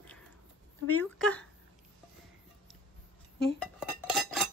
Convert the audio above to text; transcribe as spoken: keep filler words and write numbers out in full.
食べようか。ね。